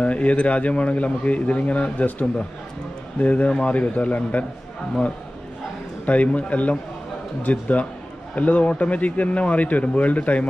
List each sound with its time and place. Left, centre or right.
0.0 s a man's voice: left
6.0 s a man's voice: left